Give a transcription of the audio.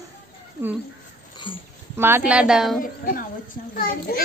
మాట్లాడదాం.